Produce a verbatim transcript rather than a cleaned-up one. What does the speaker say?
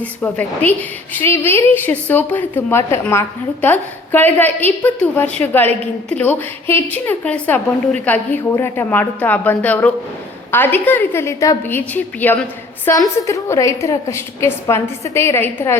ವ್ಯಕ್ತಿ ಶ್ರೀ ವೀರೇಶ್ ಸೋಪರದ ಮಠ ಮಾತನಾಡುತ್ತಾ, ಕಳೆದ ಇಪ್ಪತ್ತು ವರ್ಷಗಳಿಗಿಂತಲೂ ಹೆಚ್ಚಿನ ಕಳಸ ಬಂಡೂರಿಗಾಗಿ ಹೋರಾಟ ಮಾಡುತ್ತಾ ಬಂದವರು. ಅಧಿಕಾರದಲ್ಲಿದ್ದ ಬಿಜೆಪಿಯ ಸಂಸದರು ರೈತರ ಕಷ್ಟಕ್ಕೆ ಸ್ಪಂದಿಸದೆ ರೈತರ.